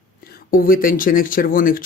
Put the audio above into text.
У витончених червоних